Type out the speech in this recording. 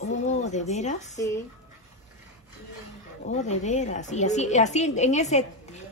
Oh, ¿de veras? Sí. Oh, de veras. Y así en ese.